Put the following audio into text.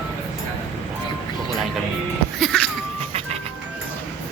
Kukulain kami.